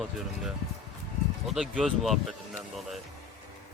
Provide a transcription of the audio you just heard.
Atıyorum diyor. O da göz muhabbetinden dolayı.